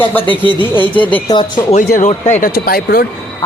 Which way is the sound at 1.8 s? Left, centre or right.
Left.